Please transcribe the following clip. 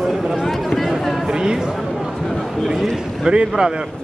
Τρεις, τρεις. Breathe, brother.